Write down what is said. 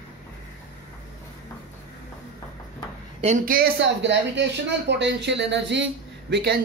In case of gravitational potential energy, we can